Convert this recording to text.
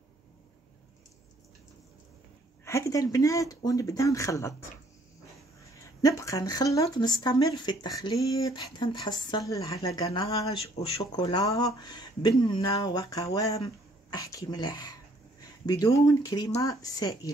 هكذا البنات، ونبدا نخلط، نبقى نخلط، نستمر في التخليط حتى نتحصل على ganache au chocolat بنة وقوام احكي مليح بدون كريمة سائلة.